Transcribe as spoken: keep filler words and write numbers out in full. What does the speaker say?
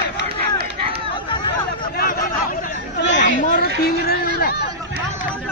ଆମର ଟିମରେ।